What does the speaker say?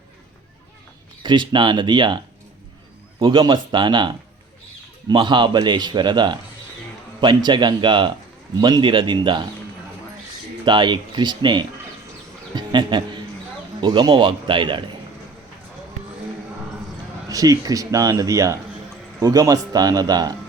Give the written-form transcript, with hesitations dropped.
ಕೃಷ್ಣಾ ನದಿಯ ಉಗಮಸ್ಥಾನ ಮಹಾಬಲೇಶ್ವರದ ಪಂಚಗಂಗಾ ಮಂದಿರದಿಂದ ತಾಯಿ ಕೃಷ್ಣೆ ಉಗಮವಾಗ್ತಾ ಇದ್ದಾಳೆ. ಶ್ರೀಕೃಷ್ಣಾ ನದಿಯ ಉಗಮಸ್ಥಾನದ.